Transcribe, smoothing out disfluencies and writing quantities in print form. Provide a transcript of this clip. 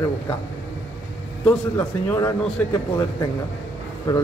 Revocable. Entonces la señora, no sé qué poder tenga, pero